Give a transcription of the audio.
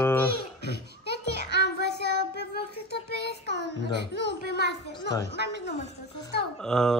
Tati, am vrut să pe vreau să stau pe scaun. Da. Nu, pe masă. Stai. Nu, mai mic nu mă stau, să stau.